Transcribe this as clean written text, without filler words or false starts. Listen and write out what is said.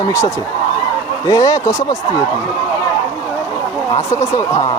मिक्सच आहे. ए, कसं बसतीये ती? असं कसं? हा.